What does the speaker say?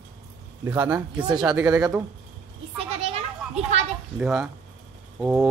दिखाना किससे शादी करेगा तू? इससे करेगा ना, दिखा दे। दिखा। ओ।